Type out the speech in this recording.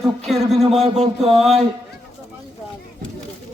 দুঃখের বিনিময় বলতে হয়।